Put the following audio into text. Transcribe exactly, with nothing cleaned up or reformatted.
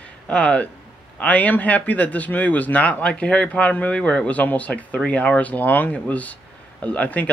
Uh, I am happy that this movie was not like a Harry Potter movie where it was almost like three hours long. It was, I think,